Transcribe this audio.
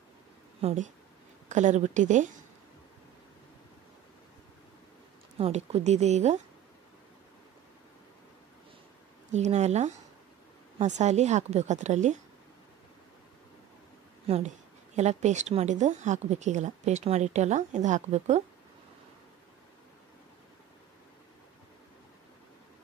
ನೋಡಿ ಕಲರ್ ಬಿಟ್ಟಿದೆ. ನೋಡಿ ಕುದ್ದಿದೆ. ಈಗ ನಾವೆಲ್ಲ ಮಸಾಲೆ ಹಾಕಬೇಕು ಅದರಲ್ಲಿ. ನೋಡಿ ಎಲ್ಲ ಪೇಸ್ಟ್ ಮಾಡಿದ್ದು ಹಾಕಬೇಕು. ಈಗೆಲ್ಲ ಪೇಸ್ಟ್ ಮಾಡಿಟ್ಟೆಲ್ಲ ಇದು ಹಾಕಬೇಕು.